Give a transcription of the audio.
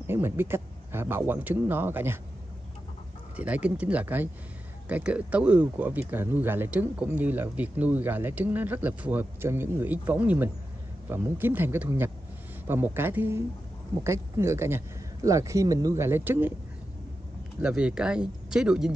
Nếu mình biết cách bảo quản trứng nó cả nhà. Thì đấy chính là cái tối ưu của việc nuôi gà lấy trứng, cũng như là việc nuôi gà lấy trứng nó rất là phù hợp cho những người ít vốn như mình và muốn kiếm thêm cái thu nhập. Và một cái nữa cả nhà là khi mình nuôi gà lấy trứng ấy, là vì cái chế độ dinh.